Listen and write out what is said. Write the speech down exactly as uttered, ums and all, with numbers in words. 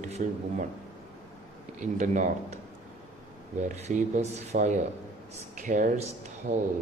Beautiful woman in the north, where Phoebus' fire scarce.